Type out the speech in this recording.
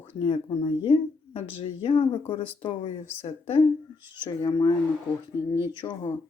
Кухня, як вона є, адже я використовую все те, що я маю на кухні. Нічого.